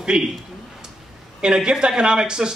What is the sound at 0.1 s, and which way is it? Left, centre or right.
Speech, centre.